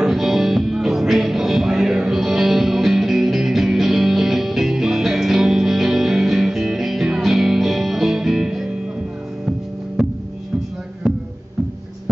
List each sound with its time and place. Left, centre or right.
0.0 s music: centre